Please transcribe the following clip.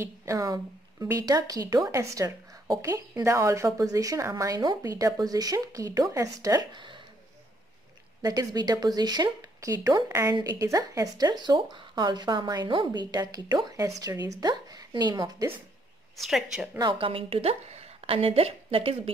Beta keto ester. Okay, in the alpha position amino, beta position keto ester, that is beta position ketone, and it is a ester. So alpha amino beta keto ester is the name of this structure. Now coming to the another, that is